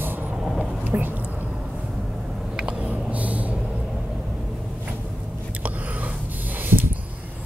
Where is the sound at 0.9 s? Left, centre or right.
Right.